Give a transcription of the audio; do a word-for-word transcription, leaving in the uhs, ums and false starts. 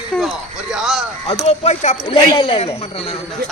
அதோ போய் இல்ல இல்ல இல்ல இல்ல.